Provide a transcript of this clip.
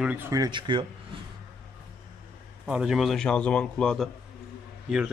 Hidrolik suyla çıkıyor. Aracımızın şanzıman kulağı da yırtık.